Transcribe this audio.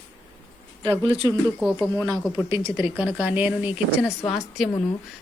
రగులుచుండు కోపము నాకు పుట్టించితిరి. కనుక నేను నీకిచ్చిన స్వాస్థ్యమును.